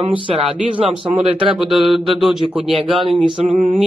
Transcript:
Se radi, znam samo da je trebao da dođe kod njega, ali nisam.